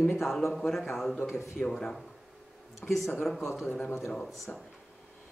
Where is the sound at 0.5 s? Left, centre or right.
Centre.